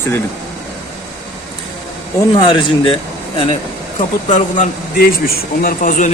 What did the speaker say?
Gösterelim. Onun haricinde yani kaputlar falan değişmiş. Onlar fazla.